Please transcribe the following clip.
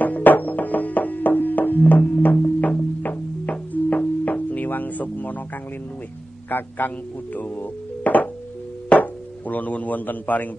Niwang Sukmana kang linuwih Kakang Udawa. Kula nuwun wonten paring.